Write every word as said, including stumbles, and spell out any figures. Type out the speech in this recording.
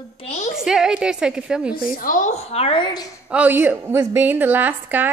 Bane Sit right there so I can film you, please. So hard. Oh, you was Bane the last guy?